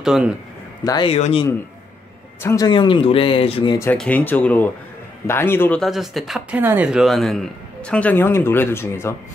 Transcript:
어떤 나의 연인 창정이 형님 노래 중에 제가 개인적으로 난이도로 따졌을 때 top 10 안에 들어가는 창정이 형님 노래들 중에서.